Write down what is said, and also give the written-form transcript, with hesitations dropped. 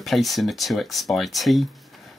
Replacing the 2x by t.